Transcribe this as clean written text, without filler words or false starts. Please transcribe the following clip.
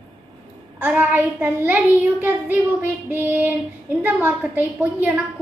அரஐத அல்லதி யுகத்திபு பித்தீன், இந்த மார்க்கத்தை பொய்யென.